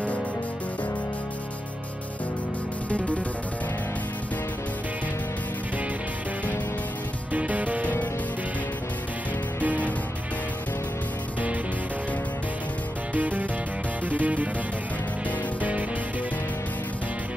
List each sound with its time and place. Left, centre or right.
7.3 s music: right
9.6 s music: right
13.1 s music: right